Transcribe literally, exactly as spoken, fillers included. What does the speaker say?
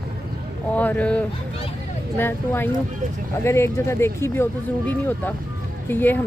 और मैं तो आई हूँ, अगर एक जगह देखी भी हो तो ज़रूरी नहीं होता कि ये हम।